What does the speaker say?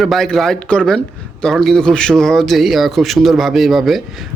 Bike ride করবেন তখন কিন্তু খুব সহজেই খুব সুন্দরভাবে এইভাবে।